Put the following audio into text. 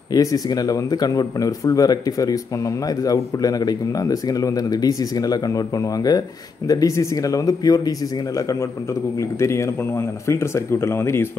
AC சிக்னலை வந்து convert பண்ணி ஒரு full wave rectifier use பண்ணோம்னா இது அவுட்புட்டில் என்ன கிடைக்கும்னா அந்த சிக்னல் வந்து என்னது டிசி சிக்னலாக கன்வெர்ட் பண்ணுவாங்க. இந்த டிசி சிக்னலை வந்து பியூர் டிசி சிக்னலாக கன்வெர்ட் பண்ணுறதுக்கு உங்களுக்கு தெரியும் என்ன பண்ணுவாங்க, ஃபில்டர் சர்க்யூட்டெல்லாம் வந்து யூஸ்.